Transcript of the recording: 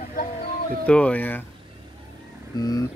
Itu ya.